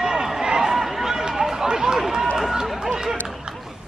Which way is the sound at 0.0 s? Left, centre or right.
Centre.